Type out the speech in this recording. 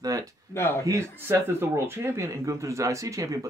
That No, okay. Seth is the world champion and Gunther's the IC champion, but